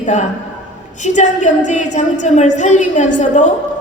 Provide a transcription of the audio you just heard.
시장 경제의 장점을 살리면서도